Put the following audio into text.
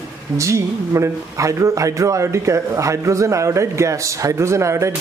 জি মানে hydrogen iodide gas, hydrogen iodide.